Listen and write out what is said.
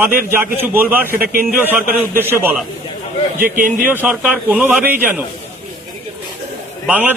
আমাদের যা কিছু বলবার সেটা কেন্দ্রীয় সরকারের উদ্দেশ্যে বলা, যে কেন্দ্রীয় সরকার কোনোভাবেই যেন বাংলাদেশ।